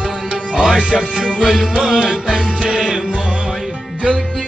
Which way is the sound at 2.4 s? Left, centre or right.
Right.